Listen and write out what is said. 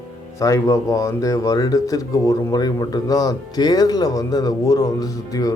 சாய்பாபா வந்து வருடத்திற்கு ஒரு முறை மட்டும்தான் தேரில் வந்து அந்த ஊரை வந்து சுற்றி.